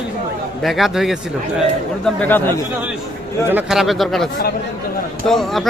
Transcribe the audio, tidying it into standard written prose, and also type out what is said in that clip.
ব্যাঘাত হয়ে গেছিল। গরুর দাম বেঘাত হয়ে গেছে। ওই জন্য খারাপের দরকার আছে। তো আপনার।